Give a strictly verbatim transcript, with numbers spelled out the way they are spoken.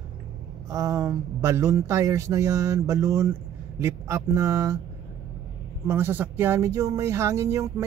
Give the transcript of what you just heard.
Um, balloon tires na yan, balloon, lip up na mga sasakyan. Medyo may hangin yung may